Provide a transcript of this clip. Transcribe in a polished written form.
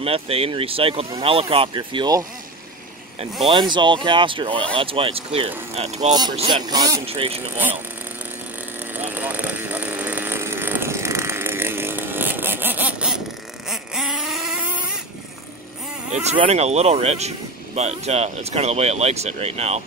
Methane recycled from helicopter fuel and Blendzall castor oil. That's why it's clear at 12% concentration of oil. It's running a little rich, but that's kind of the way it likes it right now.